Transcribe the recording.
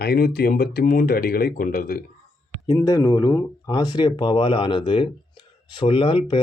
583 அடிகளை கொண்டது. இந்த நூலும் ஆசிரியப்பாவால் ஆனது. சொல்லால்.